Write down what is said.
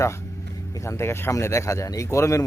এখান থেকে সামনে দেখা যায় না এই গরমের।